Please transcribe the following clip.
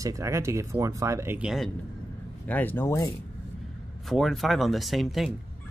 6. I got to get 4 and 5 again. Guys, no way. 4 and 5 on the same thing.